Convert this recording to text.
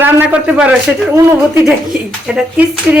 রান্না করতে পারো, সেটার অনুভূতিটা কি, এটা এক্সপিরিয়েন্স।